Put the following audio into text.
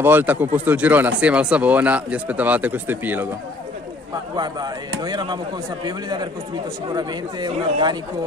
Volta composto il girone assieme al Savona, vi aspettavate questo epilogo? Ma guarda, noi eravamo consapevoli di aver costruito sicuramente un organico